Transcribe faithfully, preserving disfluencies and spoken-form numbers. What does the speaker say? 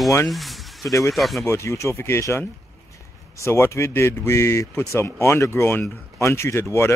One, today we're talking about eutrophication. So what we did, we put some underground untreated water.